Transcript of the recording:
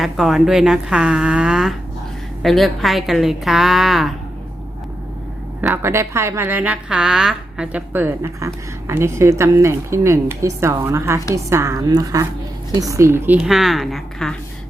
ากรด้วยนะคะ ไปเลือกไพ่กันเลยค่ะ เราก็ได้ไพ่มาแล้วนะคะ เราจะเปิดนะคะ อันนี้คือตำแหน่งที่1ที่2นะคะ ที่3นะคะ ที่4ที่5นะคะ